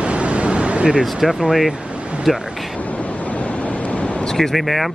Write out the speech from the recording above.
It is definitely dark. Excuse me, ma'am.